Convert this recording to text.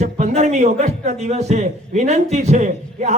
15મી ઓગસ્ટના દિવસે વિનંતી છે કે.